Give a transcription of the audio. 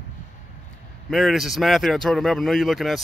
Mary, this is Matthew. I told Melbourne. I know you're looking at